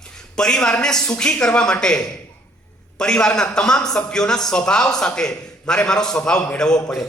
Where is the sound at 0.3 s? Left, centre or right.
Centre.